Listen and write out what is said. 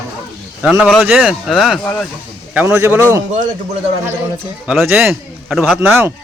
রান্না ভালো হয়েছে দাদা? কেমন হয়েছে বলো? ভালো হয়েছে? একটু ভাত নাও।